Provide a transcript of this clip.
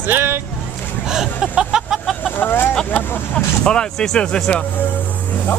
Sick. All right, Grandpa. Hold on, stay still, stay still.